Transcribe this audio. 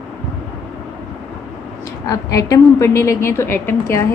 अब एटम हम पढ़ने लगे हैं तो एटम क्या है?